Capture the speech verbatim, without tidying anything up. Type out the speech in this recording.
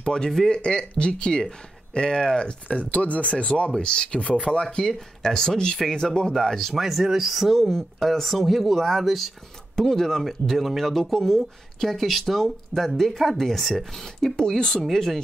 Pode ver é de que é, todas essas obras que eu vou falar aqui, elas são de diferentes abordagens, mas elas são, elas são reguladas por um denominador comum, que é a questão da decadência. E por isso mesmo a gente